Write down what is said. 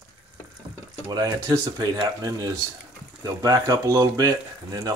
What I anticipate happening is they'll back up a little bit and then they'll